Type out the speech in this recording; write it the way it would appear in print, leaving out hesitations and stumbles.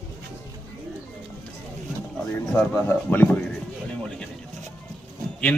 அதை என் சார்பாக வழிமொழிகிறேன். வழிமொழிகிறேன்.